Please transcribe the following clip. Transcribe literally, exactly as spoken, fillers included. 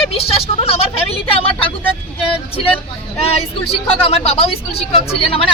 বিশ্বাস করুন, আমার ফ্যামিলিতে আমার ঠাকুরদা আহ, ছিলেন আহ, স্কুল শিক্ষক, আমার বাবাও স্কুল শিক্ষক ছিলেন। আমার।